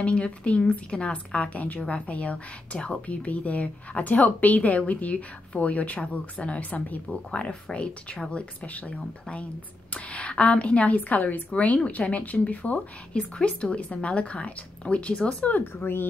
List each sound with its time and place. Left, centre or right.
0.0 s speech: left
7.1 s speech: centre
9.9 s speech: left
15.5 s speech: left